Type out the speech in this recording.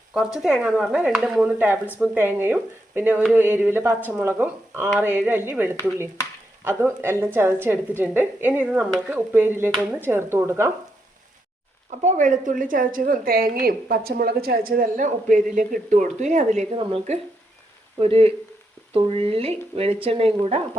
കുറച്ച് തേങ്ങ എന്ന് പറഞ്ഞാൽ 2-3 ടേബിൾ സ്പൂൺ തേങ്ങയും പിന്നെ ഒരു എരിവിൽ പച്ചമുളകും 6-7 അല്ലി വെളുത്തുള്ളി അതും എല്ലാം ചതച്ചെടുത്തിട്ടുണ്ട്. ഇനി ഇത് നമ്മൾക്ക് ഉപ്പേരിയിലേക്കൊന്ന് ചേർത്ത് കൊടുക്കാം. അപ്പോൾ വെളുത്തുള്ളി ചതച്ചതും തേങ്ങയും പച്ചമുളക് ചതച്ചതെല്ലാം ഉപ്പേരിയിലേക്ക് ഇട്ട് കൊടുത്തു. ഇനി അതിലേക്ക് നമ്മൾക്ക് ഒരു തുള്ളി വെളിച്ചെണ്ണയും കൂടെ.